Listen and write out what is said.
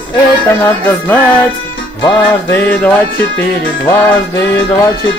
Это надо знать. Дважды два четыре, дважды два четыре.